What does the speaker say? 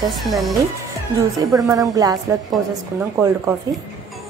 వచ్చేస్తుందండి జ్యూస్. ఇప్పుడు మనం గ్లాస్లోకి పోసేసుకుందాం కోల్డ్ కాఫీ.